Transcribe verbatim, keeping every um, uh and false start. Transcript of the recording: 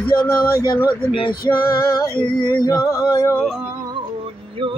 Yanama gel o dimeşa yo yo.